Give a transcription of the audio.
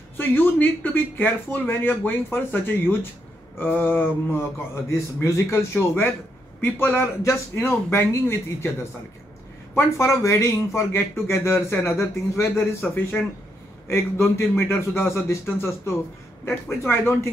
So you need to be careful when you are going for such a huge this musical show where people are just banging with each other सारखे. पण for a wedding, for get togethers and other things where there is sufficient एक 2-3 metre सुद्धा असो distance असतो, that means I don't think.